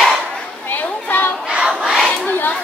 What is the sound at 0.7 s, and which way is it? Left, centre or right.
Children playing, left.